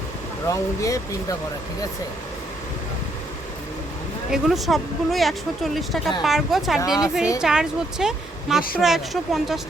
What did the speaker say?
রং দিয়ে প্রিন্টটা করা, ঠিক আছে? এগুলো সবগুলোই 140 টাকা পার গজ, আর ডেলিভারি চার্জ হচ্ছে মাত্র 150।